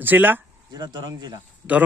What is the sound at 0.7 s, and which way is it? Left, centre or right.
Speech, right.